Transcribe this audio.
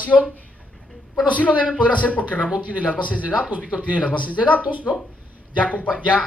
Bueno, sí lo deben poder hacer porque Ramón tiene las bases de datos, Víctor tiene las bases de datos, ¿no? Ya.